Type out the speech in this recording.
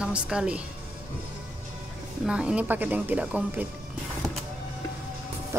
Sama sekali. Nah, ini paket yang tidak komplit.